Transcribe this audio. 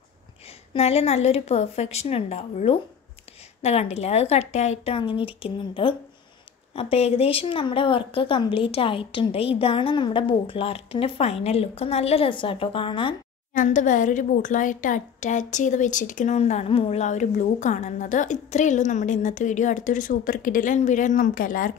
എന്നാലേ നല്ലൊരു പെർഫെക്ഷൻ ഉണ്ടാവുള്ളൂ. ഇതാ കണ്ടില്ലേ, അത് കട്ടയായിട്ട് അങ്ങനെ ഇരിക്കുന്നുണ്ട്. അപ്പോൾ ഏകദേശം നമ്മുടെ വർക്ക് കംപ്ലീറ്റ് ആയിട്ടുണ്ട്. ഇതാണ് നമ്മുടെ ബോട്ടിൽ ആർട്ടിന്റെ ഫൈനൽ ലുക്ക്. നല്ല രസമാട്ടോ കാണാൻ. ഞാനത് വേറൊരു ബോട്ടിലായിട്ട് അറ്റാച്ച് ചെയ്ത് വെച്ചിരിക്കുന്നതുകൊണ്ടാണ് മുകളിൽ ആ ഒരു ബ്ലൂ കാണുന്നത്. ഇത്രയേ ഉള്ളൂ നമ്മുടെ ഇന്നത്തെ വീഡിയോ. അടുത്തൊരു സൂപ്പർ കിടിലൻ വീഡിയോ നമുക്ക് എല്ലാവർക്കും.